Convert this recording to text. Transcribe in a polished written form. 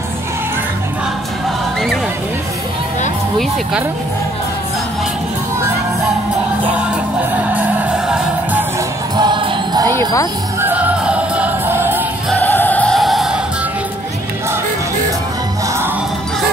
Ay, mira, ¿ves? ¿Voy ese carro? Ahí vas.